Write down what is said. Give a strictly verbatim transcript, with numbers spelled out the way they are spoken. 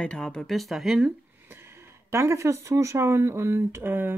Habe. Bis dahin. Danke fürs Zuschauen und äh,